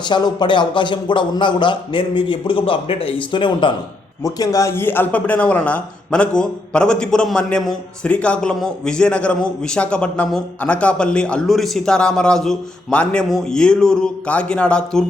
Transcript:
వర్షాలు పడే అవకాశం కూడా ఉన్నా కూడా నేను మీకు ఎప్పటికప్పుడు అప్డేట్ ఇస్తూనే ఉంటాను. ముఖ్యంగా ఈ అల్పపీడనం వలన మనకు పార్వతీపురం మన్యము, శ్రీకాకుళము, విజయనగరము, విశాఖపట్నము, అనకాపల్లి, అల్లూరి సీతారామరాజు, మాన్యము, ఏలూరు, కాకినాడ, తూర్పు.